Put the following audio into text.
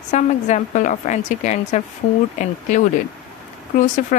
Some example of anti-cancer food included cruciferous.